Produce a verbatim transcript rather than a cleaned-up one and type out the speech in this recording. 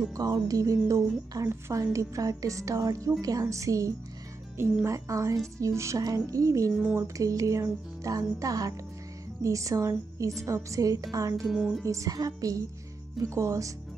Look out the window and find the brightest star you can see. In my eyes, you shine even more brilliant than that. The sun is upset and the moon is happy because.